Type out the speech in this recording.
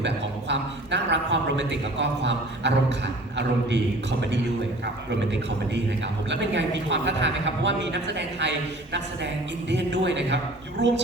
แบบของความน่ารักความโรแมนติกแล้วก็ความอารมณ์ขันอารมณ์ดี comedy ด้วย ครับ romantic comedy นะครับผมแล้วเป็นไงมีความท้าทายไหมครับเพราะว่ามีนักแสดงไทยนักแสดง Indian ด้วยนะครับร่วม